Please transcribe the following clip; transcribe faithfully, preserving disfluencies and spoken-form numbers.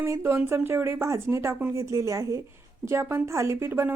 मी दोन चमचे एवढी भाजणी टाकून घेतलेली आहे. जे आपण थालीपीठ बनवण्यासाठी.